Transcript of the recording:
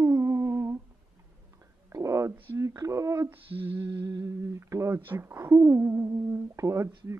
Clutchy, clutchy, clutchy cool, clutchy.